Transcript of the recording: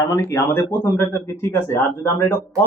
তার মানে কি আমাদের প্রথমটা কি ঠিক আছে। আর যদি আমরা এটা